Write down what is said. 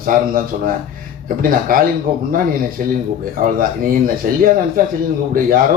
சாருன்னு தான் சொல்லுவேன். எப்படி நான் காளின்னு கூப்பிடுனா நீ என்னை செல்லின்னு கூப்பிடு, அவ்வளோதான். நீ என்னை செல்லியாக நினச்சா செல்லின்னு கூப்பிடு. யாரோ.